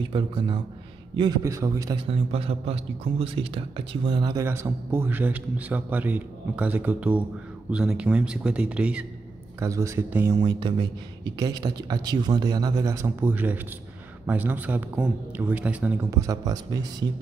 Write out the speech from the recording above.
Para o canal. E hoje, pessoal, vou estar ensinando um passo a passo de como você está ativando a navegação por gesto no seu aparelho. No caso aqui eu estou usando aqui um M53, caso você tenha um aí também e quer estar ativando aí a navegação por gestos, mas não sabe como, eu vou estar ensinando aqui um passo a passo bem simples.